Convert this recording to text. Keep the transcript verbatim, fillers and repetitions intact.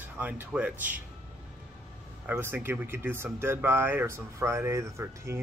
On Twitch. I was thinking we could do some Dead by or some Friday the thirteenth.